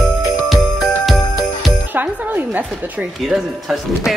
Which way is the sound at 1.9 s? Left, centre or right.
Right.